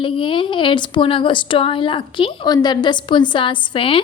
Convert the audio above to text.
ಅಲ್ಲಿಗೆ 2 ಸ್ಪೂನ್ ಆಗೋಷ್ಟು ಆಯಿಲ್ ಹಾಕಿ ಒಂದು ಅರ್ಧ ಸ್ಪೂನ್ ಸಾಸಿವೆ.